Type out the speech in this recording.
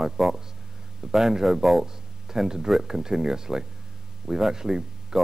Box, the banjo bolts tend to drip continuously. We've actually got